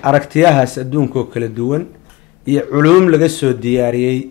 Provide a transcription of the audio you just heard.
Aragtiyahaas adduunkaoo kala duwan iyo culuum laga soo diyaariyey.